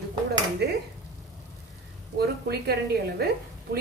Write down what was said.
இது கூட வந்து ஒரு குழிக்கரண்டி அளவு புளி.